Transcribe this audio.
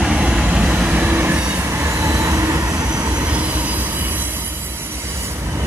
(no speech)